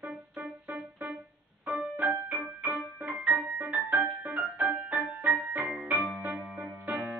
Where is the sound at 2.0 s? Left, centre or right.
Right.